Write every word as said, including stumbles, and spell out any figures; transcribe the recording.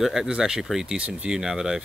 This is actually a pretty decent view now that I've